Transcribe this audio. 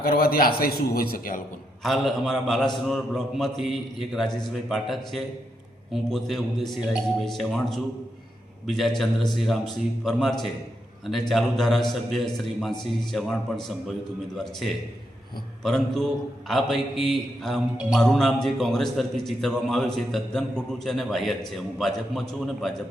કરવાથી આશય શું હોઈ શકે આ લોકોનો? હાલ અમારા બાલાસિનોર બ્લોકમાંથી એક રાજેશભાઈ પાઠક છે, હું પોતે ઉદયસિંહ રાયજીભાઈ ચૌહાણ છું, બીજા ચંદ્રસિંહ રામસિંહ પરમાર છે અને ચાલુ ધારાસભ્ય શ્રી માનસિંહ ચૌહાણ પણ સંભવિત ઉમેદવાર છે. પરંતુ આ પૈકી આ મારું નામ જે કોંગ્રેસ તરફી ચિતરવામાં આવ્યું છે એ તદ્દન ખોટું છે અને વાહિયાત છે. હું ભાજપમાં છું અને ભાજપ.